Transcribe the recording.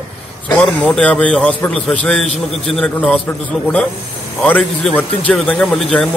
సుమారు 150 hospital specialisation చెందినటువంటి hospitals లో కూడా ఆరోగ్యశ్రీ వర్తించే విధంగా మళ్ళీ జగన్మోహన్.